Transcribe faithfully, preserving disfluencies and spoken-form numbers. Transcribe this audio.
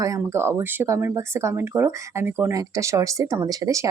হয় আমাকে অবশ্যই কমেন্ট বক্সে কমেন্ট করো, আমি কোনো একটা শর্টসে তোমাদের সাথে শেয়ার।